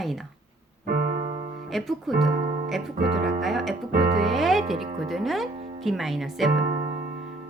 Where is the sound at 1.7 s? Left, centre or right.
Centre.